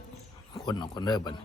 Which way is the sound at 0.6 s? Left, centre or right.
Centre.